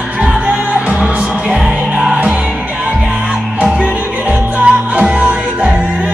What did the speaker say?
中で死刑の人形がぐるぐると泳いでいる。